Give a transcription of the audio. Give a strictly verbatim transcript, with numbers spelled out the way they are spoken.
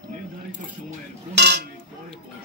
নির্ধারিত সময়ের পনেরো মিনিট পরে।